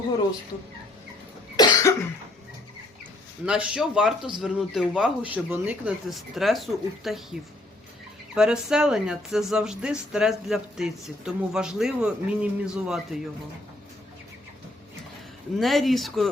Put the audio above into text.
Росту. На що варто звернути увагу, щоб уникнути стресу у птахів? Переселення – це завжди стрес для птиці, тому важливо мінімізувати його. Не різко.